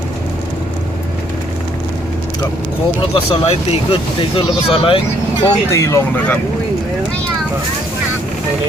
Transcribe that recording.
กับโค้งแล้วก็สไลด์ตีขึ้นตีขึ้นแล้วก็สไลด์โค้งตีลงนะครับ ตรงนี้